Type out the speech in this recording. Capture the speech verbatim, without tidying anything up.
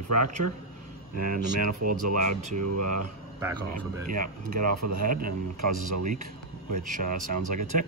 Fracture, and the manifold's allowed to uh, back off a bit. Yeah, get off of the head and causes a leak, which uh, sounds like a tick.